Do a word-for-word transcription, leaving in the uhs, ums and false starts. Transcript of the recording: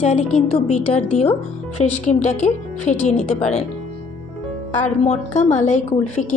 চাইলে কিন্তু বিটার দিয়েও ফ্রেশ ক্রিমটাকে ফেটিয়ে নিতে পারেন। আর মটকা মালাই কুলফি।